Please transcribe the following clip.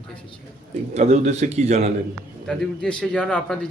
এসেছি। তাদের উদ্দেশ্যে কি জানালেন? তাদের উদ্দেশ্যে যেন আপনাদের।